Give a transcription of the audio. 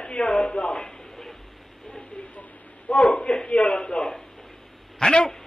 Qu'il y a là-dedans? Oh, qu'est-ce qu'il y a là-dedans? Allô?